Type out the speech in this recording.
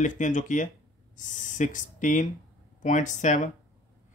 लिखते हैं जो कि है 16.7।